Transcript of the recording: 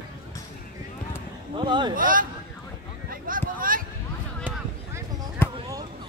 Tốt rồi.